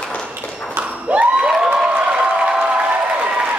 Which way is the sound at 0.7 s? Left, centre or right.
Right.